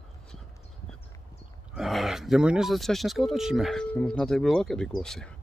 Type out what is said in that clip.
Je možné, že se třeba dneska otočíme. Možná tady budou velké asi.